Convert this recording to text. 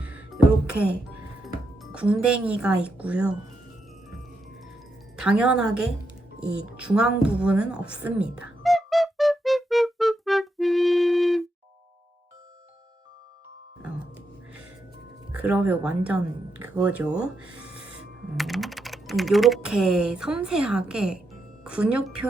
이렇게 궁뎅이가 있고요. 당연하게 이 중앙 부분은 없습니다. 그러면 완전 그거죠. 이렇게 섬세하게 근육